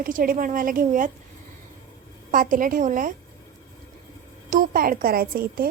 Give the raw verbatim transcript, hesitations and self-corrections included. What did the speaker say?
खिचडी बनवायला घेऊयात. पातेलं ठेवलं आहे, तूप ॲड करायचं इथे.